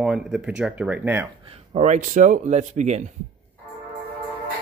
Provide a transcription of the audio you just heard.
On the projector right now. All right, so let's begin.